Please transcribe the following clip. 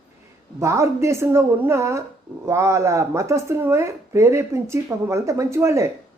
భారతదేశంలో ఉన్న వాళ్ళ మతస్థులనే ప్రేరేపించి, పాపం వాళ్ళంతా మంచివాళ్లే.